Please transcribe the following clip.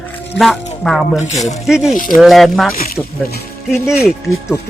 ณมาเมืองเถินที่นี่แลนด์มาร์กอีกจุดหนึ่ง ที่นี่คือจุด